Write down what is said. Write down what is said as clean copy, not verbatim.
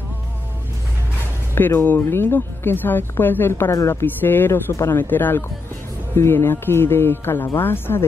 Pero lindo, quién sabe qué puede ser para los lapiceros o para meter algo. Y viene aquí de calabaza, de